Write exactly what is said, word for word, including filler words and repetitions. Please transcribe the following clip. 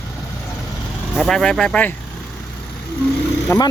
ไปไปไปไปไป น้ำมัน